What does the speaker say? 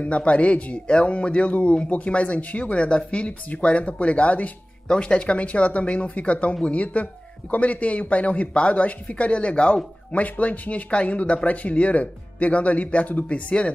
Na parede é um modelo um pouquinho mais antigo, né, da Philips, de 40 polegadas. Então esteticamente ela também não fica tão bonita. E como ele tem aí o painel ripado, acho que ficaria legal umas plantinhas caindo da prateleira, pegando ali perto do PC, né?